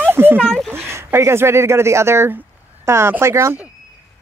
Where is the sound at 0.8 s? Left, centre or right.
Right.